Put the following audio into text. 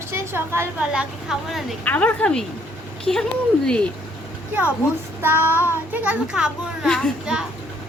সে সকালবেলা কি খাবো না নাকি? আবার খাবি? কেমন রে? কি অবস্থা! ঠিক আছে, খাবো না, যা।